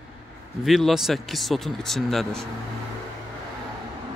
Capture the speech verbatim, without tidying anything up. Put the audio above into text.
Villa səkkiz sotun içindədir.